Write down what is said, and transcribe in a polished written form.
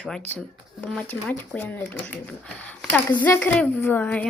Бо математику я не дуже люблю. Так, закриваємо.